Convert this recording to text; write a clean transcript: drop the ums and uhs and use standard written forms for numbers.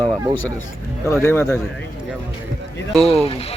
વાહ, બહુ સરસ. ચલો, જય માતાજી. તો.